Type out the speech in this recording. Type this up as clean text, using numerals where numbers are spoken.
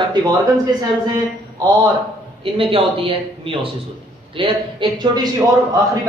Reproductive organs के sales हैं और इनमें क्या होती है, मियोसिस होती है। क्लियर? एक छोटी सी और आखिरी।